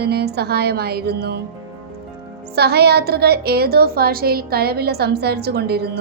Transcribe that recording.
സഹായമായിരുന്നു. സഹയാത്രികർ ഏതോ ഭാഷയിൽ കലപില സംസാരിച്ചുകൊണ്ടിരുന്നു.